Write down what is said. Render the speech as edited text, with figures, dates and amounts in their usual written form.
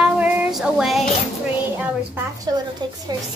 Hours away and 3 hours back, so it'll take her.